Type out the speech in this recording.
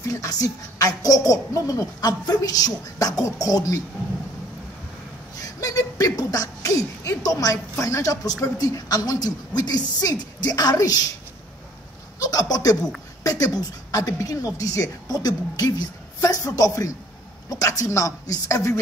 Feel as if I call God. No, no, no. I'm very sure that God called me. Many people that key into my financial prosperity anointing with a seed, they are rich. Look at Portable. Portables at the beginning of this year, Portable gave his first fruit offering. Look at him now. He's everywhere.